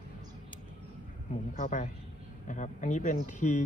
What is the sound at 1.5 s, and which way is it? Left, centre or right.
Speech, left.